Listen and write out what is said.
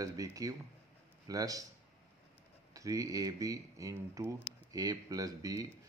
Plus b cube plus 3ab into a plus b.